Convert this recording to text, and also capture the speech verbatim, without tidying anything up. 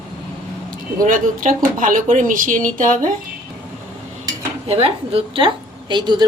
গুঁড়া দুধটা খুব ভালো করে মিশিয়ে নিতে হবে। এবার দুধটা এই দুধের।